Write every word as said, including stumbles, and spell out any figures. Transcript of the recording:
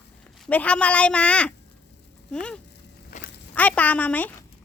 ไปทำอะไรมา หืม ไอ้ปลามาไหม